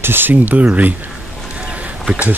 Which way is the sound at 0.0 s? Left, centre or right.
Right.